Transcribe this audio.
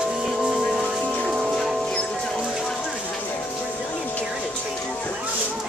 Brazilian keratin treatment, waxing.